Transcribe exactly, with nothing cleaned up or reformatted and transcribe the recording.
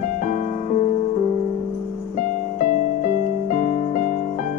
(no speech)